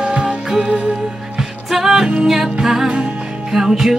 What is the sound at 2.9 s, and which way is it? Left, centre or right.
Music, right.